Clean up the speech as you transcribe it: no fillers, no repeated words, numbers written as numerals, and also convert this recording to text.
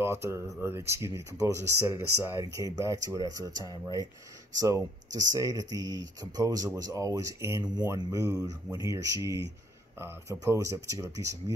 Author, or excuse me, the composer set it aside and came back to it after a time, right? So to say that the composer was always in one mood when he or she composed that particular piece of music.